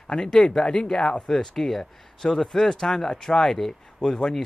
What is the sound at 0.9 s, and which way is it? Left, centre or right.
Speech, left.